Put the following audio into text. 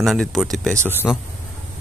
140 pesos, no.